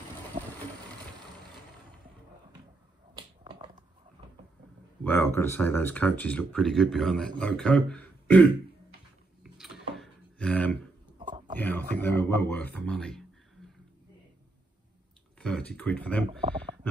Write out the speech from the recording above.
Well, I've got to say those coaches look pretty good behind that loco. Yeah, I think they were well worth the money. 30 quid for them.